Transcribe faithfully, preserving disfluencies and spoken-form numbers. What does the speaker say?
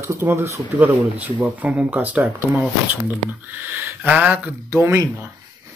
আজকে তোমাদের সত্যি কথা বলে দিচ্ছি, work from home কাজটা একদম আমার পছন্দ না, একদমই না।